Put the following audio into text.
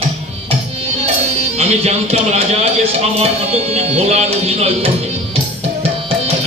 আমি জানতাম রাজা যে সময় মতো তুমি ভোলার অভিনয় করবে।